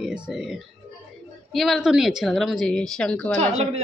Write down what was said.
ये सही है। ये वाला तो नहीं अच्छा लग रहा मुझे, ये शंख वाला।